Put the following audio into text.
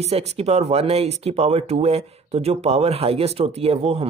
इस x की power 1 है, इसकी पावर 2 है, तो जो पावर हाईएस्ट होती है वो।